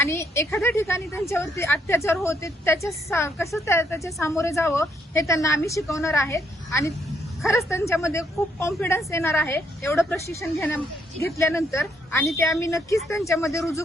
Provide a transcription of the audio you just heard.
आणि एखाद्या ठिकाणी त्यांच्यावरती अत्याचार होते, कसं त्याच्या सामोरे जावं हे त्यांना आम्ही शिकवणार आहे. आणि खरंच त्यांच्यामध्ये खूप कॉन्फिडन्स येणार आहे एवढं प्रशिक्षण घेतल्यानंतर आणि ते आम्ही नक्कीच त्यांच्यामध्ये रुजू.